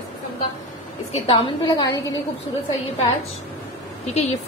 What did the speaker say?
किस्म का इसके दामन पे लगाने के लिए खूबसूरत सा ये पैच, ठीक है। ये।